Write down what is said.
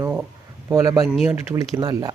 പോലെ ഭംഗി കണ്ടിട്ട് വിളിക്കുന്നതല്ല.